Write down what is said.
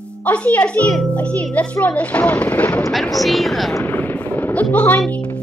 I see you, I see you, I see you. Let's run, let's run. I don't see you though. Look behind you.